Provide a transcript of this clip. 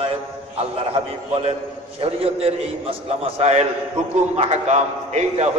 আল্লাহর হাবিব বলেন, শরীয়তের এই মাসলা মাসাইল, হুকুম আহকাম, এইটা।